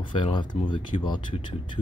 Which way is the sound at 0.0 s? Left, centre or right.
Centre.